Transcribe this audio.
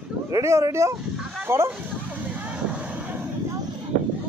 Ready হও, ready হও, করো।